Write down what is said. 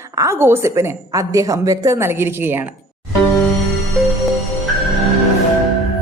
ആ ഗോസിപ്പിന് അദ്ദേഹം വ്യക്തത നൽകിയിരിക്കുകയാണ്.